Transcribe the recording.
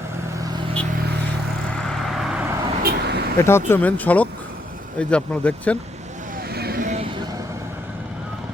এটা হচ্ছে মেন সড়ক, এই যে আপনারা দেখছেন।